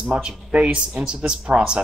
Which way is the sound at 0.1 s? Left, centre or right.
Right.